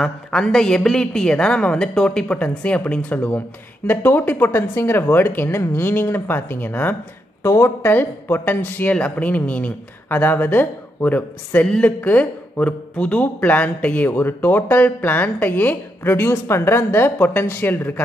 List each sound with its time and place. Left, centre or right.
0.0 s speech: centre; by 7.0 s left
7.4 s speech: left